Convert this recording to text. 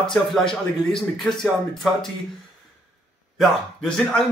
Habt ihr ja vielleicht alle gelesen mit Christian, mit Ferti. Ja, wir sind allen